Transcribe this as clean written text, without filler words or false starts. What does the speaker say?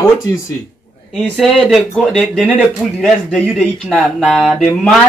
Wetin i se? I se dɛn nɔ de pul di rɛs, dɛn yu de it na di man.